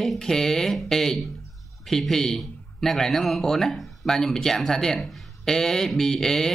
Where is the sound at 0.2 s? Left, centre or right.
Centre.